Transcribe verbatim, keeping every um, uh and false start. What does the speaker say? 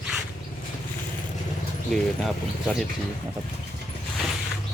หรือนะครับผมจอดเอฟซีนะครับ